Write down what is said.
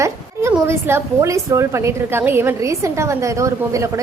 நிறைய மூவிஸ்ல police role பண்ணிட்டு இருக்காங்க. ஈவன் ரீசெண்டா வந்த ஏதோ ஒரு மூவில கூட.